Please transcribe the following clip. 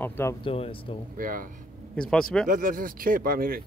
Of the store. Yeah. Is possible? That is cheap. I mean,